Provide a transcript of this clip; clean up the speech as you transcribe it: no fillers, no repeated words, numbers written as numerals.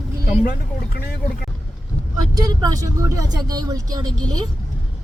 Complaint കൊടുക്കണേ കൊടുക്കണം. ഒറ്റൊരു പ്രാവശ്യം കൂടി ആ ചങ്ങായി വിളിക്കുകയാണെങ്കിൽ.